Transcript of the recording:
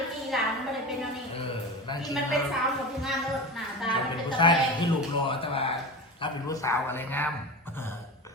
อีหลานมันบ่ได้เป็นแนวนี้ เออ ที่มันเป็นสาวกับผู้งามโลด หน้าตามันเป็น เป็นผู้ชายคือรูปหล่อ แต่ว่าถ้าเป็นผู้สาวอะไรงาม